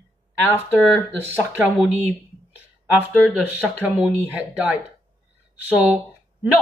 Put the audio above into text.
After the Sakyamuni had died. So,